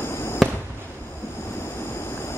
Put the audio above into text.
(no speech)